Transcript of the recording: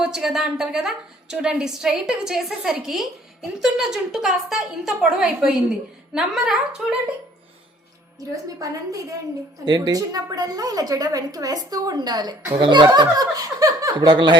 కదా అంటారు కదా. చూడండి, స్ట్రైట్ చేసేసరికి ఇంతున్న జుట్టు కాస్త ఇంత పొడవు అయిపోయింది. నమ్మరా? చూడండి. ఈరోజు మీ పని అంతా ఇదే అండి. తను ఏంటి? కూర్చున్నప్పుడల్లా ఇలా జడ వెనక్కి వేస్తూ ఉండాలి. ఒకరిని పెట్ట ఇప్పుడు ఒకరిని.